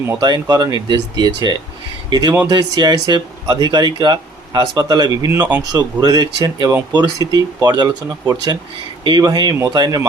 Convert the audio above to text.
মোতায়েন করার নির্দেশ দিয়েছে। ইতিমধ্যে সিআইএসএফ আধিকারিকরা হাসপাতালের বিভিন্ন অংশ ঘুরে দেখছেন এবং পরিস্থিতি পর্যালোচনা করছেন। এই বাহিনীর মোতায়েনের।